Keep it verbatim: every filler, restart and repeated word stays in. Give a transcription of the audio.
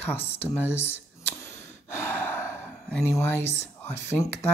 Customers. Anyways, I think that.